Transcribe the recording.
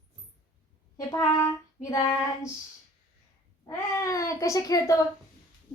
हे पहा विरांश कसे खेळतो बघ.